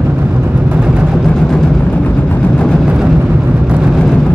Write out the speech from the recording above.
(no speech)